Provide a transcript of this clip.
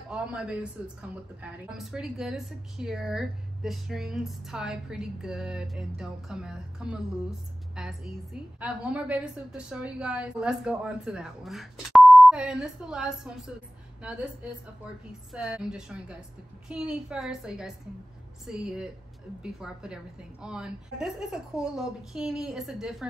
All my bathing suits come with the padding. It's pretty good and secure. The strings tie pretty good and don't come loose as easy. I have one more bathing suit to show you guys. Let's go on to that one. Okay, and this is the last swimsuit. Now this is a 4-piece set. I'm just showing you guys the bikini first so you guys can see it before I put everything on. This is a cool little bikini. It's a different